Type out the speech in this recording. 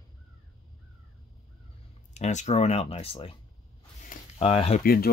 And it's growing out nicely. I hope you enjoy.